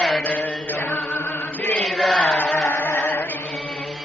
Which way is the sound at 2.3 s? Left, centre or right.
Left.